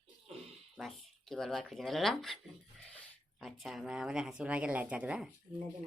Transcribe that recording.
বাস, কি বলবো আর খুঁজে পেলো না। আচ্ছা, আমাদের হাসিবুল ভাইকে লজ্জা দেবে, হ্যাঁ?